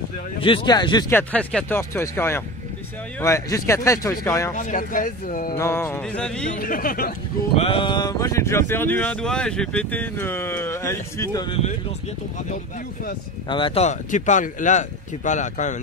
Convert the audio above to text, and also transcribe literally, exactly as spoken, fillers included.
Jusqu'à jusqu'à treize quatorze, tu risques rien. T'es sérieux? Ouais, jusqu'à treize, tu risques rien. Jusqu'à treize. Euh... Non. Des avis? Bah, moi j'ai déjà perdu un doigt et j'ai pété une, euh, un X huit un B B. Tu lances bien ton bras vers le bas. Pile ou face? Non mais attends, tu parles là, tu parles là quand même.